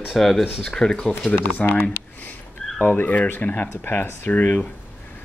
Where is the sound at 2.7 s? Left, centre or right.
Left.